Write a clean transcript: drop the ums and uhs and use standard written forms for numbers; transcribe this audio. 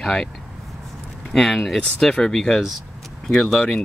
Height. And it's stiffer because you're loading